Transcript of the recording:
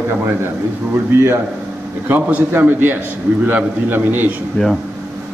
Carbonate helmet. If it will be a composite helmet, yes, we will have a delamination. Yeah.